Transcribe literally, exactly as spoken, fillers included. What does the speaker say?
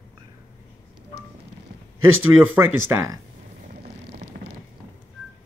History of Frankenstein.